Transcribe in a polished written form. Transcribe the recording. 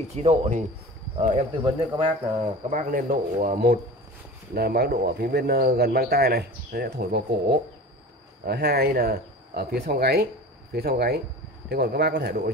Vị trí độ thì em tư vấn cho các bác là các bác nên độ một là mang độ ở phía bên gần mang tai này, nó sẽ thổi vào cổ. Hai là ở phía sau gáy, phía sau gáy. Thế còn các bác có thể độ.